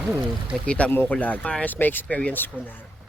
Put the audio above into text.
Nakita mo ko lagi. Mars, may experience ko na.